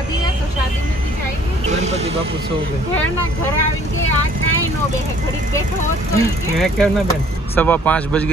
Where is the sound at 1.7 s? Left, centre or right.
Right.